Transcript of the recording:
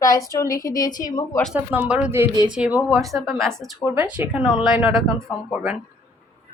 প্রাইসটাও লিখে দিয়েছি এবং হোয়াটসঅ্যাপ নাম্বারও দিয়ে দিয়েছি, এবং হোয়াটসঅ্যাপে মেসেজ করবেন, সেখানে online order confirm করবেন।